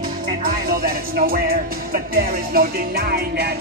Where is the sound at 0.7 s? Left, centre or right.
Right.